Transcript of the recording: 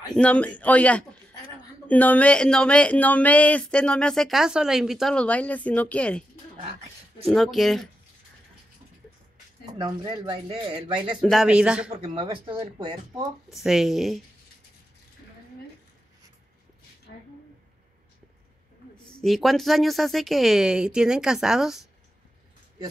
No, oiga, no me hace caso, la invito a los bailes si no quiere. No quiere. No, hombre, el baile es un Da vida. Ejercicio porque mueves todo el cuerpo. Sí. ¿Y cuántos años hace que tienen casados?